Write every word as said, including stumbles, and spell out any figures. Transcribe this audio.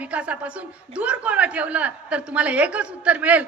विकासापासून दूर कोण ठेवलं, तर तुम्हाला एकच उत्तर मिळेल.